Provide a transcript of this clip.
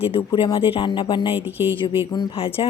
যে দুপুরে আমাদের রান্না বান্না, এদিকে এই যে বেগুন ভাজা।